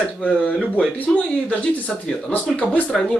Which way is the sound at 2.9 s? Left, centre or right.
Centre.